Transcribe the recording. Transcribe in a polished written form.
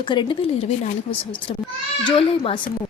2024 సంవత్సరం జూలై మాసము.